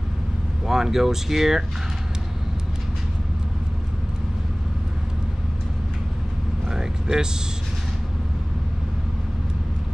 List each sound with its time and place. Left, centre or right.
0.7 s speech: centre
6.7 s vehicle: centre